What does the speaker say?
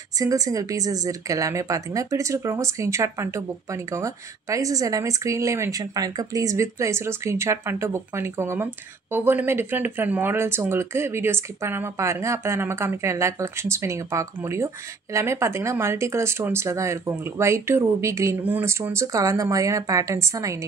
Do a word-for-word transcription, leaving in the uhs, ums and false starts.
Single single pieces இருக்குது எல்லாமே பார்த்தீங்கன்னா. பிடிச்சிருக்கிறவங்க ஸ்க்ரீன்ஷாட் பண்ணிட்டு புக் பண்ணிக்கோங்க. ப்ரைஸஸ் எல்லாமே ஸ்க்ரீன்லேயே மென்ஷன் பண்ணியிருக்கேன். ப்ளீஸ் வித் ப்ரைஸோட ஸ்க்ரீன்ஷாட் பண்ணிட்டு புக் பண்ணிக்கோங்க மேம். ஒவ்வொன்றுமே different different models உங்களுக்கு. வீடியோ ஸ்கிப் பண்ணாமல் பாருங்கள். அப்போ தான் நம்ம காமிக்கிற எல்லா கலெக்ஷன்ஸுமே நீங்கள் பார்க்க முடியும். எல்லாமே பார்த்தீங்கன்னா மல்டி கலர் ஸ்டோன்ஸில் தான் இருக்கும் உங்களுக்கு. White, Ruby, green மூணு ஸ்டோன்ஸும் கலந்த மாதிரியான பேட்டர்ன்ஸ் தான் நான் இன்றைக்கி.